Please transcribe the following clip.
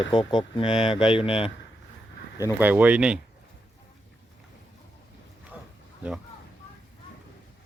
કોક કોકને ગાયુંને એનું કાંઈ હોય નહીં. જો.